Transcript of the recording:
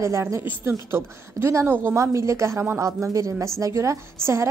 Ailələrini üstün tutub. Dünən oğluma milli qəhrəman adının verilməsinə görə səhərə.